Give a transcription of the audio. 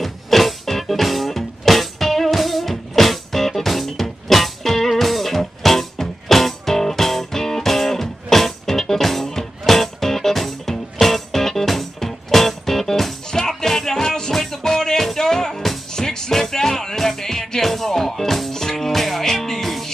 Stopped at the house with the boarded door. Six slipped out and left the engine roar. Sitting there empty.